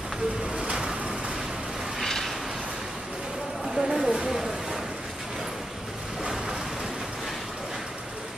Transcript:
दोनों लोगो।